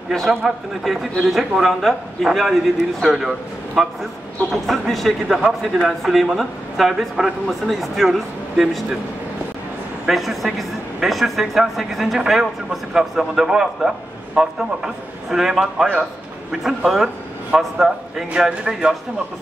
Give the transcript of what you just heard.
Yaşam hakkını tehdit edecek oranda ihlal edildiğini söylüyor. Haksız, hukuksuz bir şekilde hapsedilen Süleyman'ın serbest bırakılmasını istiyoruz demiştir. 588. F oturması kapsamında bu hafta hafta mapus Süleyman Ayaz, bütün ağır hasta, engelli ve yaşlı mapus.